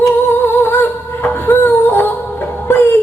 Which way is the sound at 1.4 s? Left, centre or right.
Left.